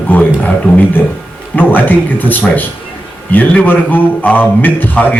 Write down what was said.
Go in, I have to meet them. No, I think it's nice. ಎಲ್ಲಿವರೆಗೂ ಆ ಮಿತ್ ಹಾಗೆ.